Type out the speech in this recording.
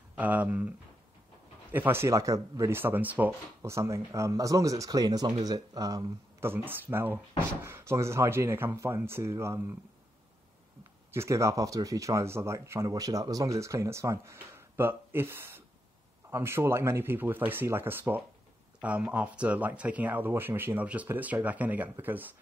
If I see like a really stubborn spot or something, as long as it's clean, as long as it doesn't smell, as long as it's hygienic, I'm fine to just give up after a few tries of like trying to wash it up. As long as it's clean, it's fine. But if I'm sure, like many people, if they see like a spot after like taking it out of the washing machine, they'll just put it straight back in again because